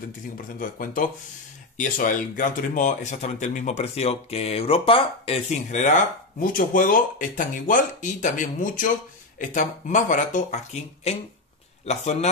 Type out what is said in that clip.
75% de descuento. Y eso, el Gran Turismo exactamente el mismo precio que Europa. Es decir, en general, muchos juegos están igual y también muchos están más baratos aquí en la zona.